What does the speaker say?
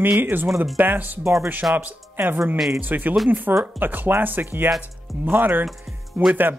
Me is one of the best barbershops ever made. So if you're looking for a classic yet modern with that